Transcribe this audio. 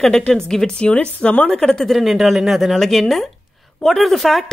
Conductance, give its units. சமான கடத்துதிறன் என்றால் என்ன? அதன் அலகு என்ன? What are the factors?